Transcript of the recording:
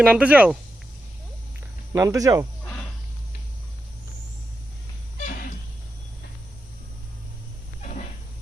নামতে চাও? নামতে চাও?